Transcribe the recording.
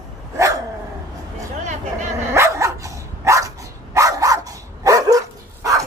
Que no le hace nada.